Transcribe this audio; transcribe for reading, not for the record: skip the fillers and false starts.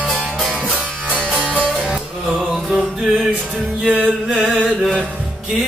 Vuruldum düştüm yerlere.